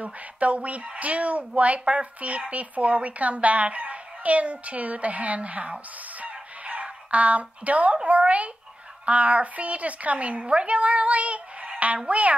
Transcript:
Though we do wipe our feet before we come back into the hen house. Don't worry, our feed is coming regularly, and we are